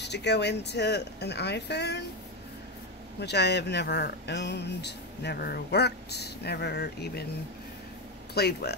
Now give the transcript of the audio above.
To go into an iPhone, which I have never owned, never worked, never even played with.